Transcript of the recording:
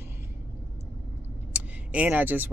And I just